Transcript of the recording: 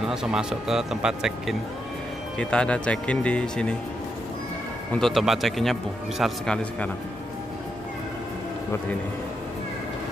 Langsung masuk ke tempat check-in. Kita ada check-in di sini. Untuk tempat check-innya besar sekali sekarang. Seperti ini.